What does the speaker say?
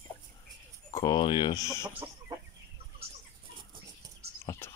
Kovalıyor. Artık.